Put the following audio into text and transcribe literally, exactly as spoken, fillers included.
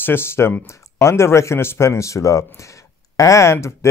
System on the Reykjanes Peninsula, and